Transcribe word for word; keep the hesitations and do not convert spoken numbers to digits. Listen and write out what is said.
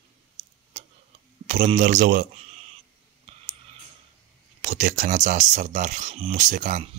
पुरंदरजवळ फतेखानाचा सरदार मुसेखान.